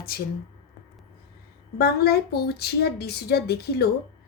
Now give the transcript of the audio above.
আছেন। বাংলায় পৌঁছিয়া ডিসুজা দেখিল,